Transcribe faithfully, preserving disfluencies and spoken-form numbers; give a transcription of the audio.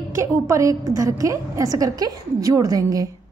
के ऊपर एक धर के ऐसे करके जोड़ देंगे।